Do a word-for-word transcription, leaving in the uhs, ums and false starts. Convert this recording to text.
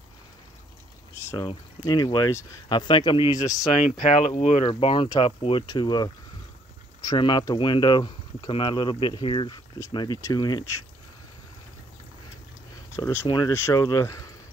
So anyways, I think I'm gonna use the same pallet wood or barn top wood to uh, trim out the window and come out a little bit here, just maybe two inch. So just wanted to show the